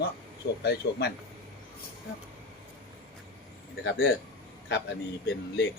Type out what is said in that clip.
เนาะโชคไปโชคมัน ครับ นี่นะครับเด้อครับอันนี้เป็นเลข